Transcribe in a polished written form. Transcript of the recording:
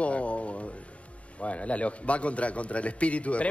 Bueno, es la lógica. Va contra el espíritu de.